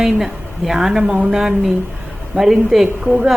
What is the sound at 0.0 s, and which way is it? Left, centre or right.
A woman's voice, centre.